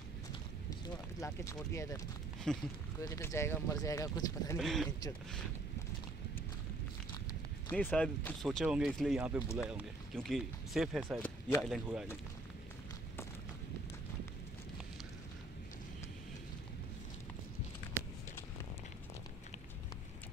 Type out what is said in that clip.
तो लाके छोड़ दिया इधर। कोई किधर जाएगा, मर जाएगा, कुछ पता नहीं। नहीं, शायद कुछ सोचे होंगे इसलिए यहाँ पे बुलाए होंगे, क्योंकि सेफ है शायद ये आइलैंड, हुआ आइलैंड।